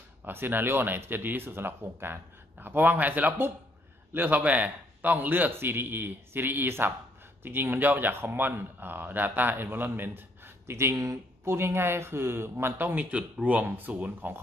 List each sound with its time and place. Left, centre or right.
0.2 s a man's voice: right
11.4 s a man's voice: right